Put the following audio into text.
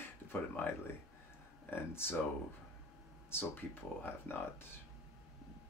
To put it mildly. And so people have not.